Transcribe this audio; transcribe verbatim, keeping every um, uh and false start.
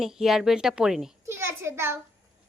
Hair বেল্টটা পরে নে। ঠিক আছে, দাও।